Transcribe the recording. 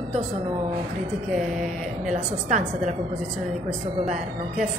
Sono critiche nella sostanza della composizione di questo governo, che è